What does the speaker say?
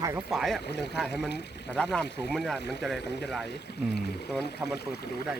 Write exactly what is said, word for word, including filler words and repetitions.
ถ่ายเขาฝายอ่ะคนหนึ่งถ่ายให้มันระดับน้ำสูงมันจะมันจะไหลมันจะไหล อืม ตอนถ้ามันเปิดประตูได้